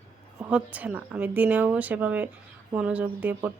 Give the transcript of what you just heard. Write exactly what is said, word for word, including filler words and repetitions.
হচ্ছে না। আমি দিনেও সেভাবে মনোযোগ দিয়ে পড়তে।